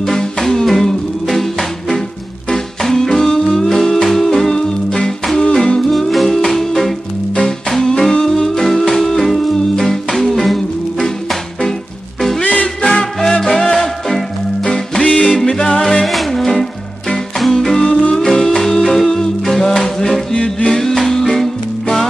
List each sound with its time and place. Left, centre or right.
0.0 s music: centre
5.4 s humming: centre
5.8 s music: centre
12.8 s music: centre
14.6 s music: left